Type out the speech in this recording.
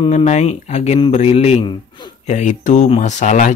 Mengenai agen Brilink, yaitu masalah